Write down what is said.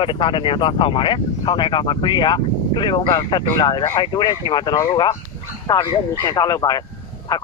တခြားတနေရာသွားဆောက်ပါတယ်။ဆောက်တဲ့အခါမှာခွေးကသူ့လေပုံဘက်ဆက်တိုးလာတယ်ဗျ။အဲတိုးတဲ့အချိန်မှာကျွန်တော်တို့ကစပြီးတော့ mission စလုပ်ပါတယ်။